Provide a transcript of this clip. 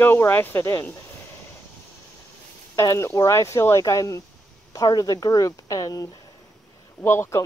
Go where I fit in and where I feel like I'm part of the group and welcome.